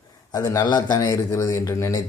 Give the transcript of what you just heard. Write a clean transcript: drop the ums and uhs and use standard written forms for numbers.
அது நல்லா தானே இருக்கிறது என்று நினைத்து.